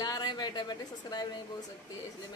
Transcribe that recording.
जा रहे हैं बैठे बैठे, सब्सक्राइब नहीं बोल सकती है, इसलिए।